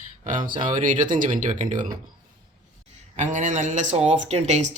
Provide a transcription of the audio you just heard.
ഒരു 25 മിനിറ്റ് വെക്കേണ്ടി വന്നു. അങ്ങനെ നല്ല സോഫ്റ്റും ടേസ്റ്റി.